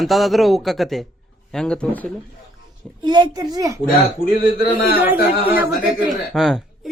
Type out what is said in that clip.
ಅಂತದಾದ್ರೂ ಉಕ್ಕಾಕತಿ ಹೆಂಗ ತೋರಿಸಿಲ್ಲ. ಇಲ್ಲ ಐತ್ರಿ. ಕುಡಿದಿದ್ರ ನಾ ಒಟ್ಟ ಸರಿಯಾಗಿಲ್ರಿ. ಹಾಂ.